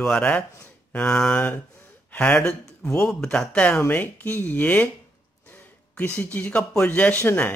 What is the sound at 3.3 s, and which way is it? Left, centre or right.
Mantra, centre.